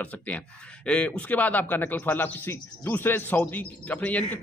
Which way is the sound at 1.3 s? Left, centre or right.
Left.